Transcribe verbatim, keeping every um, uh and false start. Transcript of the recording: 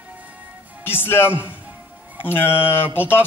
Після е, Полтавської.